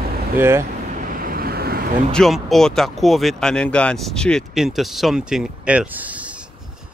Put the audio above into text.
Yeah. Dem jump out of COVID and dem gone straight into something else.